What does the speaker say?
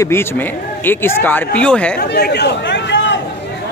बीच में एक स्कॉर्पियो है।